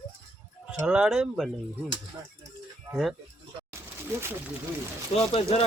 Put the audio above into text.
Salad એમ બનાવ્યું શું છે? હે, તો પછી જરા.